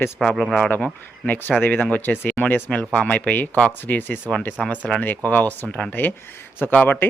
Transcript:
Problem రావడము, next అదేవిధంగా వచ్చేసి ammonia smell form అయిపోయి కాక్సిడియోసిస్ వంటి సమస్యలు అనేది ఎక్కువగా వస్తుంటాయి. సో కాబట్టి.